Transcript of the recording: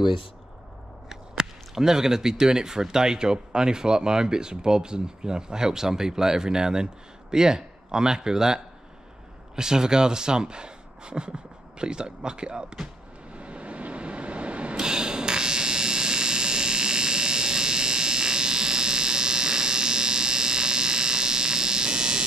With. I'm never going to be doing it for a day job, only for like my own bits and bobs, and you know, I help some people out every now and then. But yeah, I'm happy with that. Let's have a go at the sump. Please don't muck it up.